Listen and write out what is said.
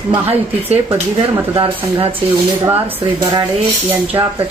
महायुतीचे पदवीधर मतदारसंघाचे उमेदवार श्री दराडे यांच्या.